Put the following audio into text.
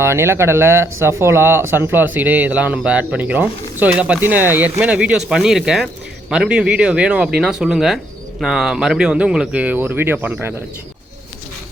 நிலக்கடலை, Saffola, sunflower seed இதெல்லாம் நம்ம ஆட் பண்ணிக்கிறோம். ஸோ இதை பற்றின ஏற்கனவே நான் வீடியோஸ் பண்ணியிருக்கேன். மறுபடியும் வீடியோ வேணும் அப்படின்னா சொல்லுங்கள், நான் மறுபடியும் வந்து உங்களுக்கு ஒரு வீடியோ பண்ணுறேன் இதை வச்சு.